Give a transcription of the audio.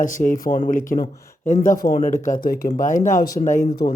പ്രാവശ്യമായി phone വിളിക്കണു, എന്താ phone എടുക്കാത്ത ചോദിക്കുമ്പോൾ അതിന്റെ ആവശ്യം ഉണ്ടായി എന്ന് തോന്നി.